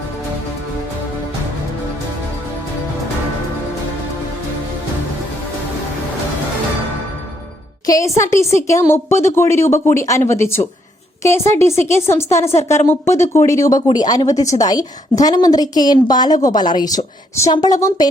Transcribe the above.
കെഎസ്ആർടിസിക്ക് 30 കോടി രൂപ കൂടി അനുവദിച്ചു. കെഎസ്ആർടിസിക്ക് സംസ്ഥാന സർക്കാർ 30 കോടി രൂപ കൂടി അനുവദിച്ചതായി ധനമന്ത്രി കെ.എൻ. ബാലഗോപാൽ അറിയിച്ചു. ശമ്പളവും.